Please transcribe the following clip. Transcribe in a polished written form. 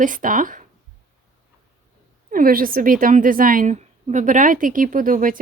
Листах. Ви вже собі там дизайн вибираєте, який подобається.